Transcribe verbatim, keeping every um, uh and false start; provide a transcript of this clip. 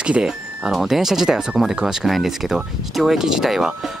きで、あの電車自体はそこまで詳しくないんですけど、秘境駅自体は。